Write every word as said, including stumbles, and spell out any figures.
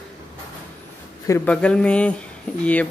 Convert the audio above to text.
फिर बगल में ये।